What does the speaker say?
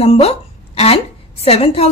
Number and 7,000.